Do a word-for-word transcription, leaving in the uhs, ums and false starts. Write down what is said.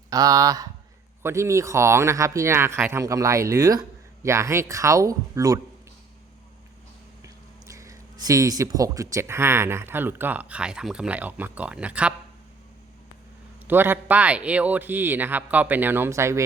คนที่มีของนะครับพิจารณาขายทำกำไรหรืออย่าให้เขาหลุด สี่สิบหกจุดเจ็ดห้า นะ ถ้าหลุดก็ขายทำกำไรออกมาก่อนนะครับ ตัวถัดไป AOT นะครับ ก็เป็นแนวโน้ม sideway.